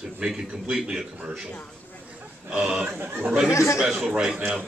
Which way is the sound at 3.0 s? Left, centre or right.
Right.